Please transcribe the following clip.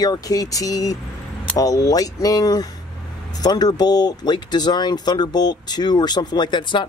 CRKT Lightning Thunderbolt, Lake Design Thunderbolt 2 or something like that. It's not